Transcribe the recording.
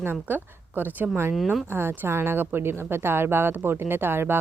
നമുക്ക് കുറച്ച് മണ്ണും ചാണകപ്പൊടിയും, അപ്പോൾ താഴ്ഭാഗത്ത് പോട്ടിന്റെ താഴ്ഭാഗത്ത്.